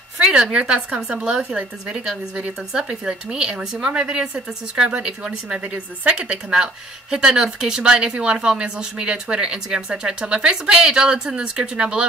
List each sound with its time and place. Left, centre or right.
0.2 s speech: centre
6.3 s speech: centre